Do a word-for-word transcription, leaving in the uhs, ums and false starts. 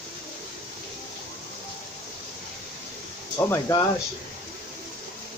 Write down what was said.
Oh my gosh.